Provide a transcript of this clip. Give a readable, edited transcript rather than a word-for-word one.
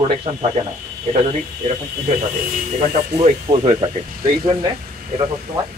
Protection থাকে না। এটা যদি এরকম উঠে থাকে, এখানটা পুরো এক্সপোজ হয়ে থাকে। তো এই জন্যে এটা সবসময়।